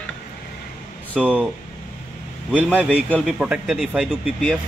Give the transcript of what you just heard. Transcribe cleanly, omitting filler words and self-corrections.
So, will my vehicle be protected if I do PPF?